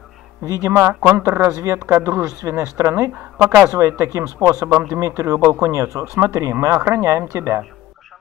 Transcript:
Видимо, контрразведка дружественной страны показывает таким способом Дмитрию Болкунецу: смотри, мы охраняем тебя.